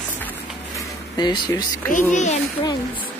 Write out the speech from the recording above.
There's your school. AJ and friends.